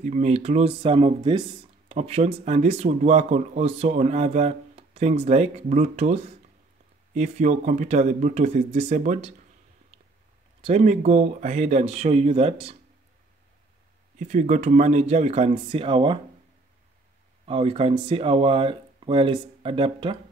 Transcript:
You may close some of these options, and this would work on also on other things like Bluetooth if your computer, the Bluetooth is disabled. So let me go ahead and show you that. If you go to manager, we can see our wireless adapter.